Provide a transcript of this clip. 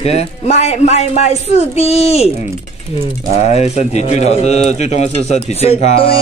买买买4滴。嗯，来，身体最好是最重要是身体健康。